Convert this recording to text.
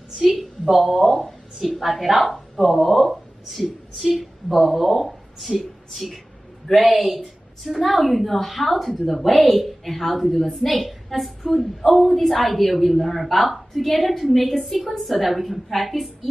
Chick, ball, chick, lateral, ball, chick, chick, ball, chick, chick. Great! So now you know how to do the wave and how to do the snake. Let's put all these ideas we learned about together to make a sequence so that we can practice.